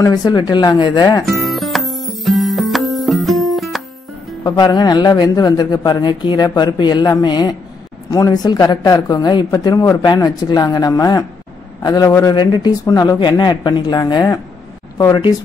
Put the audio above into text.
3 whistle விட்டுடலாங்க இதை. இப்போ பாருங்கள், நல்லா வெந்து வந்திருக்கு பாருங்கள். கீரை பருப்பு எல்லாமே 3 விசில் கரெக்டாக இருக்குங்க. இப்போ திரும்ப ஒரு பேன் வச்சுக்கலாங்க நம்ம. அதில் ஒரு 2 டீஸ்பூன் அளவுக்கு எண்ணெய் ஆட் பண்ணிக்கலாங்க. இப்போ ஒரு டீஸ்பூன்.